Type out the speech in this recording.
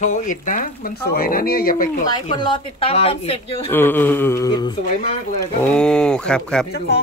ชว์อิฐนะ มันสวยนะเนี่ยอย่าไปกลบ หลายคนรอติดตามตอนเสร็จอยู่ อิฐสวยมากเลย โอ้ ครับครับ เจ้าของ